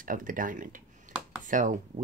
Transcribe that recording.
of the diamond. So